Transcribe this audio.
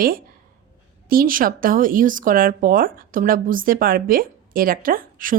3 সপ্তাহ ইউজ করার পর তোমরা বুঝতে পারবে এর একটা।